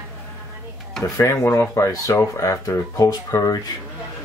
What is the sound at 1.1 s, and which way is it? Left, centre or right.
Speech, left.